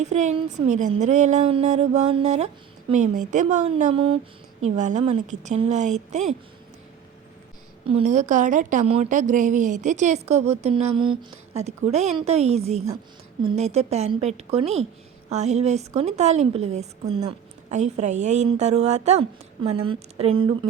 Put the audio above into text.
Friends, మీరందరూ ఎలా ఉన్నారు? బాగున్నారా? మేమైతే బాగున్నాము. ఇవాళ మన కిచెన్లో అయితే మునగకాడ టమోటా గ్రేవీ అయితే చేసుకోబోతున్నాము. అది కూడా ఎంతో ఈజీగా. ముందైతే ప్యాన్ పెట్టుకొని ఆయిల్ వేసుకొని తాలింపులు వేసుకుందాం. అవి ఫ్రై అయిన తరువాత మనం 2